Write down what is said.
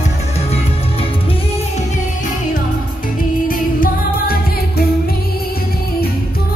Inima, inima bate cu mine.